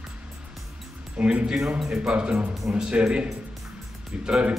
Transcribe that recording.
Un minutino e partono una serie di 3.